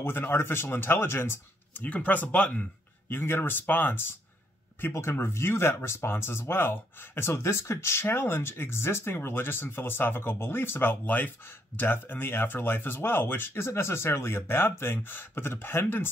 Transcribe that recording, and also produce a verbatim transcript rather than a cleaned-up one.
With an artificial intelligence, you can press a button, you can get a response. People can review that response as well. And so this could challenge existing religious and philosophical beliefs about life, death, and the afterlife as well, which isn't necessarily a bad thing, but the dependency